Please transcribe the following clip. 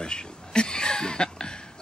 Question. No.